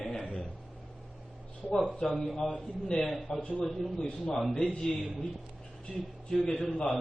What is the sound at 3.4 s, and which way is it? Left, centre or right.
Speech, left.